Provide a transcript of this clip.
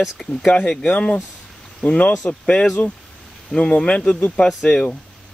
Descarregamos o nosso peso no momento do passeio.